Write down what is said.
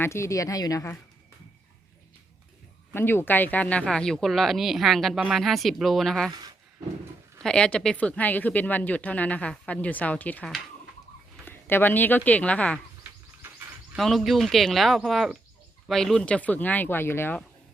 ที่เรียนให้อยู่นะคะ มันอยู่ไกลกันนะคะ อยู่คนละอันนี้ห่างกันประมาณ50โลนะคะ ถ้าแอดจะไปฝึกให้ก็คือเป็นวันหยุดเท่านั้นนะคะ วันหยุดเสาร์อาทิตย์ค่ะ แต่วันนี้ก็เก่งแล้วค่ะ น้องนกยูงเก่งแล้ว เพราะว่าวัยรุ่นจะฝึกง่ายกว่าอยู่แล้ว